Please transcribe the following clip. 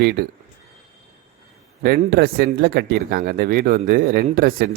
வீடு 2.5 சென்டில் கட்டியிருக்காங்க. இந்த வீடு வந்து 2.5 சென்ட்.